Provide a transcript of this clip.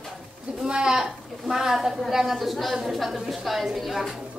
Gdyby moja mama tak ubrana do szkoły przyszła, to by szkołę zmieniła.